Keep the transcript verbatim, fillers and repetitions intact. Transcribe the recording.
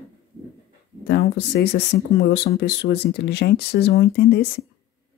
Então, vocês, assim como eu, são pessoas inteligentes, vocês vão entender sim.